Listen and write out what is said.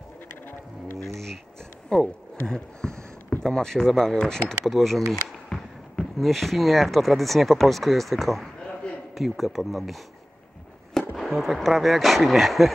O, Tomasz się zabawił, właśnie tu podłożył mi nie świnie, jak to tradycyjnie po polsku jest, tylko piłkę pod nogi. No tak prawie jak świnie.